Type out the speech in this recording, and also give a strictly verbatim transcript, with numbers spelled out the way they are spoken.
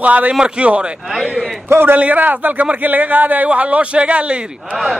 Qaaday markii hore. Kow, dhallinyaradaas dalka markii laga qaadayo waxaa loo sheegaa la yidhi.